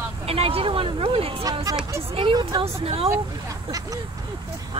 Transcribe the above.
And I didn't want to ruin it, so I was like, does anyone else know?